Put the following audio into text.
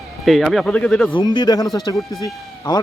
এই আমি আপনাদেরকে যেটা জুম দিয়ে দেখানোর চেষ্টা করতেছি, আমার।